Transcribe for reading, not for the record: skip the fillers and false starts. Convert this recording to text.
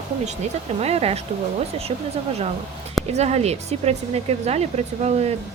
Помічниця тримає решту волосся, щоб не заважало. І взагалі, всі працівники в залі працювали.